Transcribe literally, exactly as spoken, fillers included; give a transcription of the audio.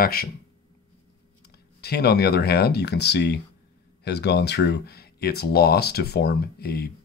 Reaction. Tin, on the other hand, you can see has gone through its loss to form a